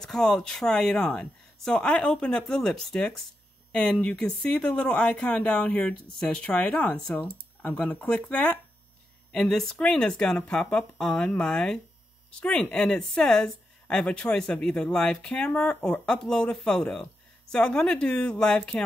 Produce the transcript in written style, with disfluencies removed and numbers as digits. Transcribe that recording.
It's called Try It On. So I opened up the lipsticks and you can see the little icon down here says try it on. So I'm going to click that and this screen is going to pop up on my screen, and it says I have a choice of either live camera or upload a photo. So I'm going to do live camera.